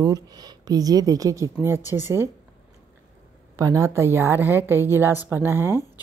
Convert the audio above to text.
पीजिए। देखिए कितने अच्छे से पना तैयार है, कई गिलास पना है।